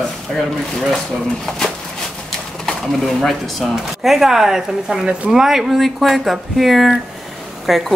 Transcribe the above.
I got to make the rest of them. I'm going to do them right this time. Okay guys, let me turn on this light really quick up here. Okay, cool.